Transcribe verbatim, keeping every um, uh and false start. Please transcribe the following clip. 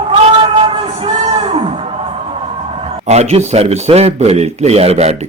Böyle bir şey! Acil servise böylelikle yer verdik.